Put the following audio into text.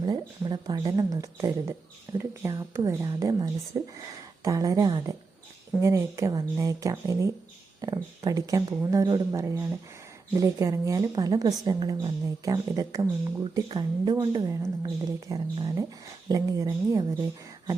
നമ്മൾ നമ്മുടെ പഠനം നിർത്തരുത്. ഒരു ഗ്യാപ്പ് വരാതെ, മനസ്സ് തളരാതെ, ഇങ്ങനെയൊക്കെ വന്നേക്കാം. ഇനി പഠിക്കാൻ പോകുന്നവരോടും പറയുകയാണ്, ഇതിലേക്ക് ഇറങ്ങിയാൽ പല പ്രശ്നങ്ങളും വന്നേക്കാം. ഇതൊക്കെ മുൻകൂട്ടി കണ്ടുകൊണ്ട് വേണം നിങ്ങളിതിലേക്ക് ഇറങ്ങാൻ. അല്ലെങ്കിൽ ഇറങ്ങിയവർ.